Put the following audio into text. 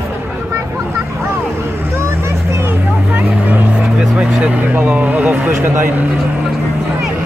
Vê-se bem que isto é tudo igual ao Golf 2 que anda aí.